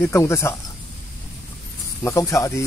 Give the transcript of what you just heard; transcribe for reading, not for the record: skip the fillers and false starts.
Cái công ta sợ, mà công sợ thì.